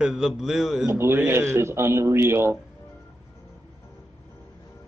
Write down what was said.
The blue is The blueness real. is unreal.